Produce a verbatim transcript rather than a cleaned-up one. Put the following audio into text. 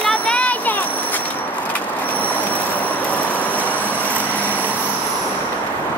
La vede!